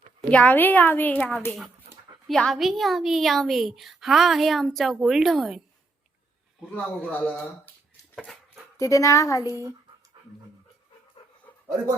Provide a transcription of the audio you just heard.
यावे यावे यावे यावे यावे यावे. हा आहे आमचा गोल्डन. कुठून आंघोळ करून आला? तिथे नळाखाली. अरे पण.